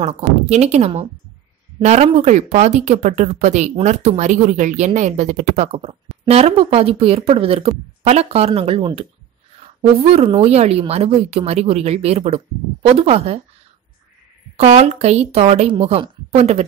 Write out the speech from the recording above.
வணக்கம். இன்னைக்கு நம்ம நரம்புகள் பாதிக்கப்பட்டிருப்பதை உணர்த்தும் அறிகுறிகள் என்ன என்பதை பற்றி பார்க்க போறோம். நரம்பு பாதிப்பு ஏற்படுவதற்கு பல காரணங்கள் உண்டு. ஒவ்வொரு நோயாளியும் அனுபவிக்கும் அறிகுறிகள் வேறுபடும். பொதுவாக கால், கை, தாடை, முகம் போன்றவற்றில்.